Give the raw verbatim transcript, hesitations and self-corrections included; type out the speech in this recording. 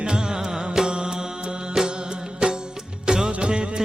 ચોથે.